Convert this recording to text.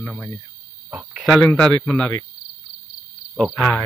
Namanya. Saling tarik menarik. Nah,